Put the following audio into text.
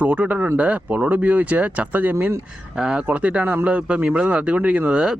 Float ഇട്ടിട്ടുണ്ട്. പൊളോട് ഉപയോഗിച്ച് ചത്ത ചെമ്മീൻ കൊളത്തിട്ടാണ് നമ്മൾ ഇപ്പോൾ മീൻപിടുത്തം നടത്തിക്കൊണ്ടിരിക്കുന്നത്.